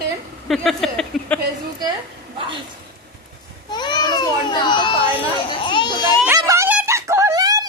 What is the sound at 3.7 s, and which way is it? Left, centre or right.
Speech, centre.